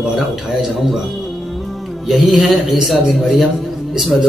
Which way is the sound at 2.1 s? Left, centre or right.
Centre.